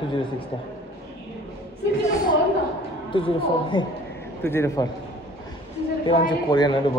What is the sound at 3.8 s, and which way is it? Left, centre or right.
A woman's voice, centre.